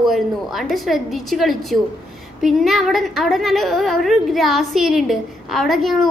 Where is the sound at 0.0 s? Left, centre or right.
Centre.